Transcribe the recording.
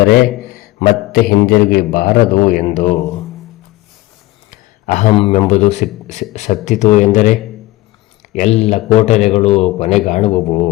ಮತ್ತೆ ಹಿಂದಿರುಗಿ ಬಾರದು ಎಂದು. ಅಹಂ ಎಂಬುದು ಸತ್ತಿತು ಎಂದರೆ ಎಲ್ಲ ಕೋಟಲೆಗಳು ಕೊನೆಗಾಣುವವು.